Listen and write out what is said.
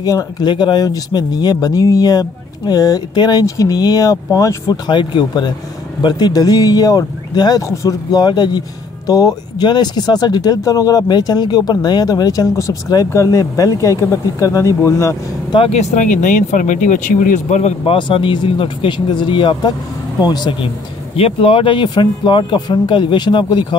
लेकर आया हूँ जिसमें नींवें बनी हुई हैं, 13 इंच की नींवें हैं और 5 फुट हाइट के ऊपर है, भर्ती डली हुई है और नहायत खूबसूरत प्लाट है जी। तो जो है ना इसके साथ साथ डिटेल बता रहा हूँ, अगर आप मेरे चैनल के ऊपर नए हैं तो मेरे चैनल को सब्सक्राइब कर लें, बेल के आइकन पर क्लिक करना नहीं भूलना, ताकि इस तरह की नई इन्फॉर्मेटिव अच्छी वीडियोस बर वक्त बासानी ईजिली नोटिफिकेशन के ज़रिए आप तक पहुँच सकें। ये प्लाट है जी, फ्रंट प्लाट का फ्रंट का एलिवेशन आपको दिखा।